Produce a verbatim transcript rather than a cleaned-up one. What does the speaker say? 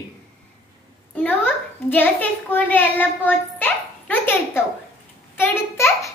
నువ్వు Jersey school వెళ్ళకపోతే నువ్వు తిడతావు, తిడితే.